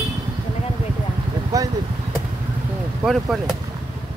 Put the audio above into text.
ఎక్కువైంది. పోనీ పోనీ.